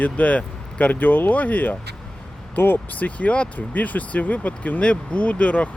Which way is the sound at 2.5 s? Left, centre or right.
Left.